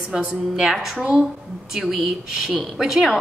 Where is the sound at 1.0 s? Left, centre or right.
Right.